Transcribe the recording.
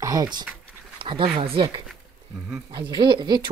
هادي هذا vase ياك، هادي غير.